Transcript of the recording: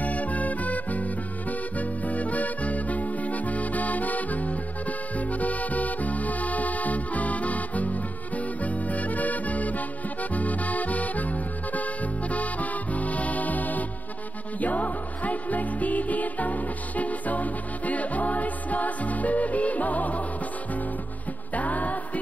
Ja, heut möcht ich dir Dankeschön sagen für alles, was du für mich machst. Dafür.